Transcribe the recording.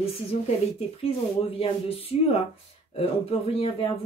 Décision qui avait été prise, on revient dessus. On peut revenir vers vous.